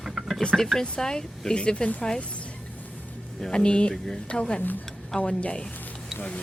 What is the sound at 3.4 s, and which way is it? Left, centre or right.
Speech, left.